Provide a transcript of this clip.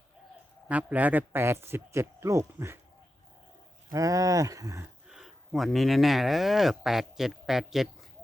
นับแล้วได้87ลูก เออ งวดนี้แน่ๆเลย87 87